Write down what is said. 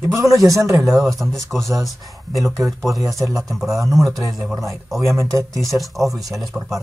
Y pues bueno, ya se han revelado bastantes cosas de lo que podría ser la temporada número 3 de Fortnite. Obviamente teasers oficiales por parte